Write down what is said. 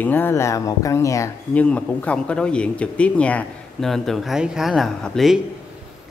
Là một căn nhà nhưng mà cũng không có đối diện trực tiếp nhà nên Tường thấy khá là hợp lý.